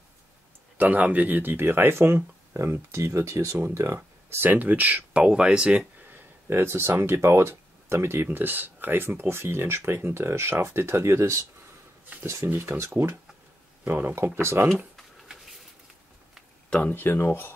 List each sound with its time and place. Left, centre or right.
0.7 s speech: right
2.5 s speech: right
4.5 s speech: right
6.1 s a sound: right
6.9 s speech: right
8.3 s speech: right
12.4 s speech: right
13.8 s speech: right
15.0 s a sound: centre
16.7 s speech: left